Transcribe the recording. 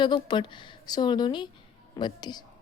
दुप्पट, 16 दोन्ही 32.